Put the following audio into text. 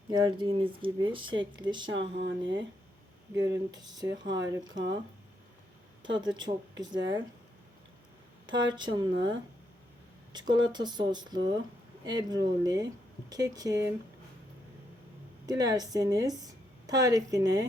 Gördüğünüz gibi şekli şahane, görüntüsü harika, tadı çok güzel. Tarçınlı, çikolata soslu ebruli kekim. Dilerseniz tarifine